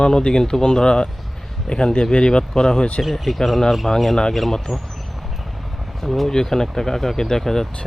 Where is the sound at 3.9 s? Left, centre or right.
Left.